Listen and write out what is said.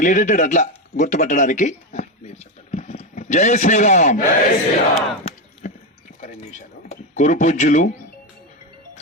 Related అట్లా గుర్తుపట్టడానికి మీరు చెప్పండి. జై శ్రీరామ్. ఒక 2 నిమిషాలు. గురు పూజ్యులు.